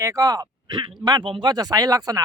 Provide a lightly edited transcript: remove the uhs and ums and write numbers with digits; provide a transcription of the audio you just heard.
ก็ บ้านผมก็จะใช้ลักษณะ